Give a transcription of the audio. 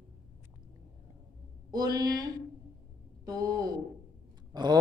Un tu.